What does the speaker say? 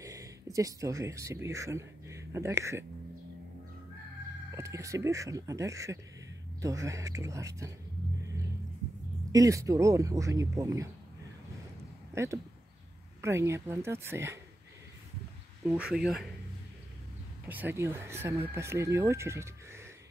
Здесь тоже Exhibition. А дальше вот Exhibition, а дальше тоже Штутгартен. Или Стурон, уже не помню. А это крайняя плантация. Муж ее посадил в самую последнюю очередь.